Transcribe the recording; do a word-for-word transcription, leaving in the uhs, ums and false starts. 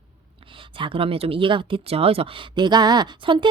자, 그러면 좀 이해가 됐죠? 그래서 내가 선택